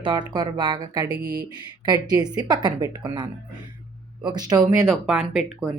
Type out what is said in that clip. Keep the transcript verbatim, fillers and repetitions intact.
తోటకూర బాగా కడిగి కట్ చేసి పక్కన పెట్టుకున్నాను. ఒక స్టవ్ మీద ఒక పాన్ పెట్టుకొని.